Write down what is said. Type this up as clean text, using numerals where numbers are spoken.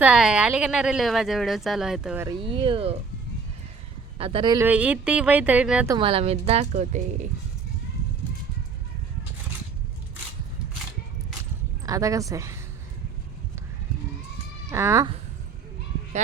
आहे आली का नाही रेल्वे? माझा व्हिडिओ चालू आहे तर यो. आता रेल्वे येते मैत्रिणी, तुम्हाला मी दाखवते. आता कसं आहे? आ?